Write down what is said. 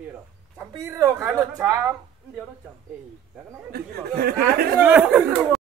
Jam piro kan jam? Endi ono jam? Eh, lah kena endi iki, Mas? Karo.